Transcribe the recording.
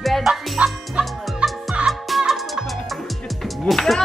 Bed sheet pillows.